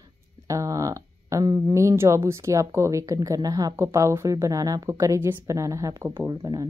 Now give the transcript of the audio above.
Main job उसकी आपको awaken करना है, आपको पावरफुल बनाना, आपको करेजियस बनाना है, आपको बोल्ड बनाना।